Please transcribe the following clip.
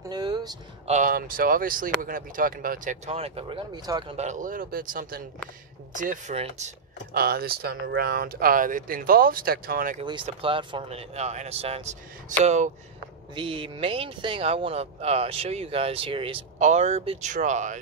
News. So obviously we're going to be talking about Techtonic, but we're going to be talking about a little bit something different this time around. It involves Techtonic, at least the platform in a sense. So the main thing I want to show you guys here is arbitrage.